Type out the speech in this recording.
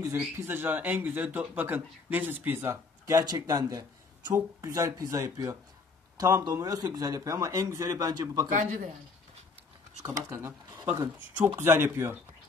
Güzeli pizzacıların en güzeli bakın Leziz Pizza. Gerçekten de çok güzel pizza yapıyor. Tamam, Domino's da güzel yapıyor ama en güzeli bence bu, bakın. Bence de yani. Şu kapat kanka. Bakın çok güzel yapıyor.